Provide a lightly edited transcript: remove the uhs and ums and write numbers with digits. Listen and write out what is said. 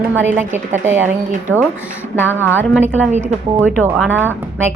மாதிரிலாம் கிட்டத்தட்ட இறங்கிட்டோம். நாங்கள் 6 மணிக்கெல்லாம் வீட்டுக்கு போயிட்டோம். ஆனால்.